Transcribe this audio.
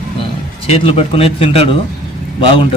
చేతులు పెట్టుకుని తింటాడు, బాగుంటాడు.